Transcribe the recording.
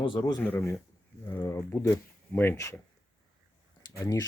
За розмірами буде менше, аніж.